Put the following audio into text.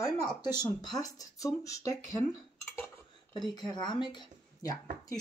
Schau mal, ob das schon passt zum Stecken. Weil die Keramik, ja, die